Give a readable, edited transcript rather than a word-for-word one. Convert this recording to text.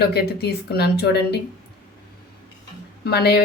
అయితే తీసుకున్నాను చూడండి. మన.